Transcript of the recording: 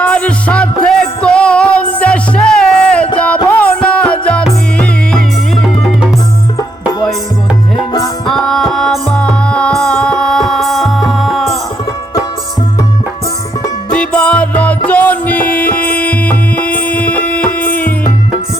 সাথে কোন দেশে যাব না জানি, বই বোঝে না আমার দিবা রজনী।